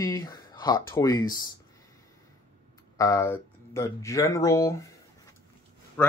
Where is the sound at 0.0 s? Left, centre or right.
Centre.